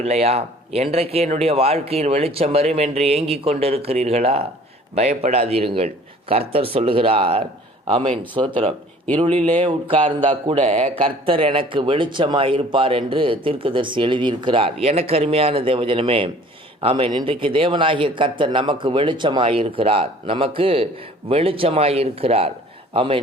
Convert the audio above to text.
இல்லையா? என்றைக்கு என்னுடைய வாழ்க்கையில் வெளிச்சம் வரும் என்று ஏங்கிக் கொண்டிருக்கிறீர்களா? பயப்படாதீருங்கள். கர்த்தர் சொல்லுகிறார், ஆமென், சோத்திரம். இருளிலே உட்கார்ந்தா கூட கர்த்தர் எனக்கு வெளிச்சமாயிருப்பார் என்று தீர்க்கதரிசி எழுதியிருக்கிறார். எனக்கு அருமையான தேவஜனமே, ஆமென், இன்றைக்கு தேவனாகிய கர்த்தர் நமக்கு வெளிச்சமாயிருக்கிறார், நமக்கு வெளிச்சமாயிருக்கிறார். ஆமென்.